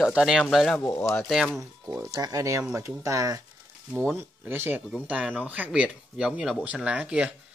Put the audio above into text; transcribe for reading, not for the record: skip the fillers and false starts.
Anh em, đây là bộ tem của các anh em mà chúng ta muốn cái xe của chúng ta nó khác biệt giống như là bộ xanh lá kia.